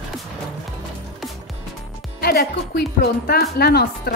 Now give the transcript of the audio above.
Ed ecco qui pronta la nostra